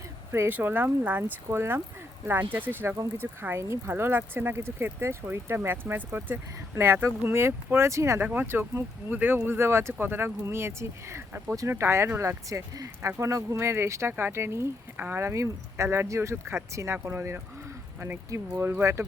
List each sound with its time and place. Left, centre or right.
0.3 s speech: right
8.2 s speech: right
13.0 s speech: right
14.9 s speech: right
15.2 s speech: right
18.5 s speech: right